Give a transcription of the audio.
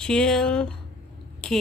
Chill.